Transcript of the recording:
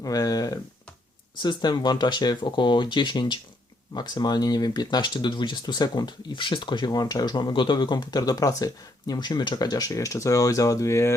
System włącza się w około 10, maksymalnie, nie wiem, 15 do 20 sekund i wszystko się włącza. Już mamy gotowy komputer do pracy. Nie musimy czekać, aż się jeszcze coś załaduje.